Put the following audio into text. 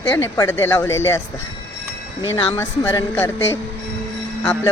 आणि पडदे लावलेले असतात. मी नामस्मरण करते आपलं.